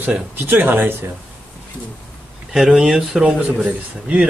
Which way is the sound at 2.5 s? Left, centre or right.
Centre.